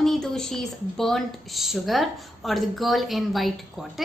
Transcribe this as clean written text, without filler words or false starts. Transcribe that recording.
Doshi's Burnt Sugar or The Girl in White Cotton.